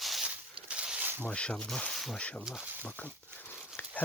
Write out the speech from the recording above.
Maşallah maşallah bakın.